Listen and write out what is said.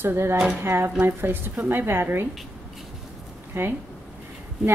So that I have my place to put my battery. Okay.